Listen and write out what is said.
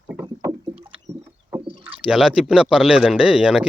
ఎలా తిప్పినా పర్లేదండి, వెనక.